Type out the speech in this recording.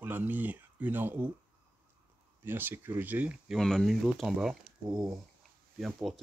On a mis une en haut, bien sécurisée, et on a mis l'autre en bas pour bien porter.